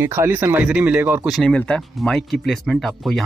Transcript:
खाली सनवाइजर ही मिलेगा और कुछ नहीं मिलता है। माइक की प्लेसमेंट आपको यहाँ।